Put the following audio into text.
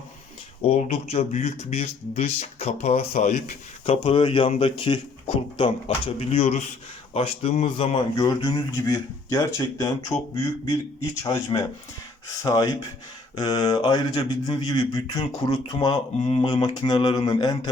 Oldukça büyük bir dış kapağa sahip. Kapağı yandaki kulptan açabiliyoruz. Açtığımız zaman gördüğünüz gibi gerçekten çok büyük bir iç hacme sahip. Ayrıca bildiğiniz gibi bütün kurutma makinelerinin en